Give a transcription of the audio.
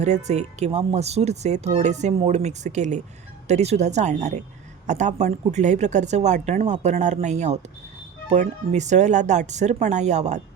हरभऱ्याचे किंवा मसूरचे थोडेसे मोड मिक्स केले तरीसुद्धा चालणार आहे. आता आपण कुठल्याही प्रकारचं वाटण वापरणार नाही आहोत, पण मिसळला दाटसरपणा यावा.